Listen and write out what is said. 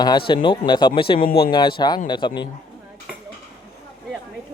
หาชนกนะครับ ไม่ใช่มะม่วงงาช้างนะครับนี่ เรียกไม่